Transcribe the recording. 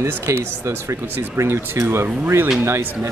In this case, those frequencies bring you to a really nice